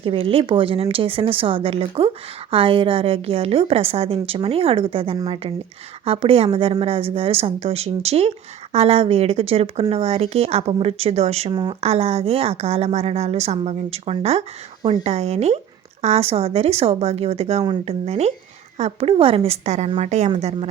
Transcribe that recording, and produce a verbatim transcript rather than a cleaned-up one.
వెళ్ళి భోజనం చేసిన సోదరులకు ఆయురారోగ్యాలు ప్రసాదించమని అడుగుతుంది అనమాట అండి. అప్పుడు యమధర్మరాజు గారు సంతోషించి అలా వేడుక జరుపుకున్న వారికి అపమృత్యు దోషము అలాగే అకాల మరణాలు సంభవించకుండా ఉంటాయని, ఆ సోదరి సౌభాగ్యవతిగా ఉంటుందని అప్పుడు వరమిస్తారనమాట యమధర్మరాజు.